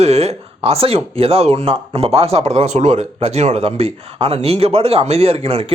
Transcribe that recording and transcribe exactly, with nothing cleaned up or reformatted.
அசையும் ஏதாவது ஒன்றா. நம்ம பாஷா படத்தெல்லாம் சொல்லுவார் ரஜினியோட தம்பி. ஆனால் நீங்கள் பாட்டுக்கு அமைதியாக இருக்கீங்க.